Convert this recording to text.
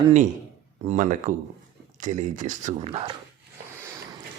మనకు తెలియజేస్తూ ఉన్నారు.